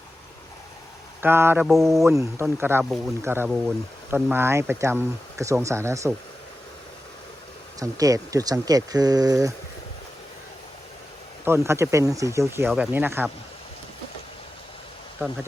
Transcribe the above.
การบูนต้นการบูนการบูนต้นไม้ประจำกระทรวงสาธารณสุข สังเกตจุดสังเกตคือ ต้นเขาจะเป็นสีเขียวๆแบบนี้นะครับ ต้นเขา